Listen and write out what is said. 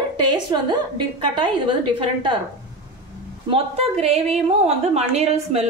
Taste வந்து கட்டாயம் இது வந்து டிஃப்ரெண்ட்டாக இருக்கும். மொத்த கிரேவியும் வந்து மண்ணீரல் ஸ்மெல்.